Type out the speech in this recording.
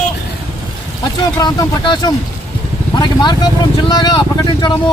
పశ్చిమ ప్రాంతం ప్రకాశం మనకి మార్కాపురం జిల్లాగా ప్రకటించడము.